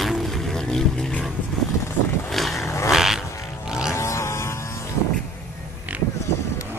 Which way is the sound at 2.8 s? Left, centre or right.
Centre.